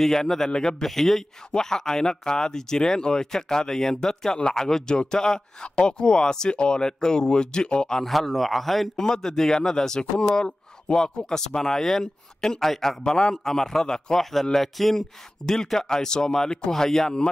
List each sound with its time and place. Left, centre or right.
0.0 s speech: centre
8.0 s a man's voice: centre
8.9 s a man's voice: centre